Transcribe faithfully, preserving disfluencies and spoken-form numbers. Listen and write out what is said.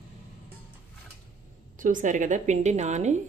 చూసారు కదా, పిండి నాని.